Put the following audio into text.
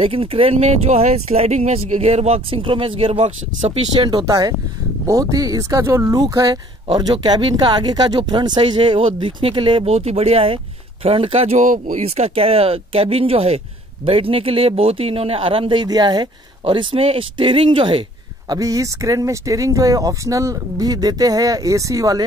लेकिन क्रेन में जो है sliding mesh gear box, synchromesh gear box sufficient होता है। बहुत ही इसका जो लुक है और जो कैबिन का आगे का जो फ्रंट साइज है वो दिखने के लिए बहुत ही बढ़िया है। फ्रंट का जो इसका कैबिन जो है बैठने के लिए बहुत ही इन्होंने आरामदेह दिया है। और इसमें स्टीयरिंग जो है, अभी इस क्रेन में स्टीयरिंग जो है ऑप्शनल भी देते हैं एसी वाले।